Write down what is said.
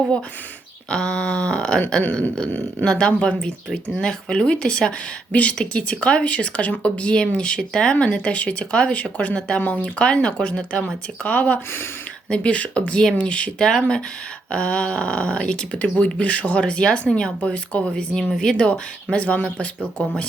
Надам вам відповідь. Не хвилюйтеся, більш такі цікавіші, скажімо, об'ємніші теми, не те, що цікавіше, кожна тема унікальна, кожна тема цікава, найбільш об'ємніші теми, які потребують більшого роз'яснення, обов'язково відзніму відео, ми з вами поспілкуємося.